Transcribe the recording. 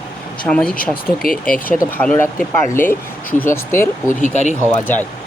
সামাজিক স্বাস্থ্যকে একসাথে ভালো রাখতে পারলে সুস্বাস্থ্যের অধিকারী হওয়া যায়।